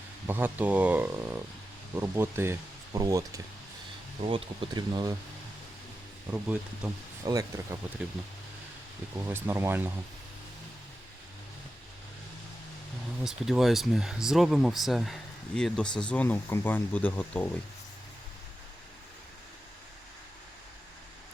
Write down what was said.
Багато роботи в проводки. Проводку потрібно робити, там електрика потрібно якогось нормального. Але сподіваюсь, ми зробимо все і до сезону комбайн буде готовий.